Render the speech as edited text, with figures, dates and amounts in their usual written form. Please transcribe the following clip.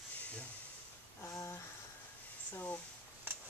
Yeah. So.